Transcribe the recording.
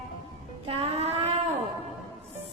9